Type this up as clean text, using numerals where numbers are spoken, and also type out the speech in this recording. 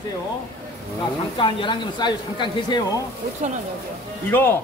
자, 잠깐 11개만 싸요. 잠깐 계세요. 5,000원 여기요. 이거.